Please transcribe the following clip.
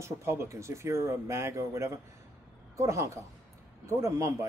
Republicans, if you're a MAGA or whatever, go to Hong Kong, go to Mumbai.